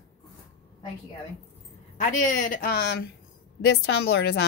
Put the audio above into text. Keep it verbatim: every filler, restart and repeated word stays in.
Thank you, Gabby. I did um, this tumbler design.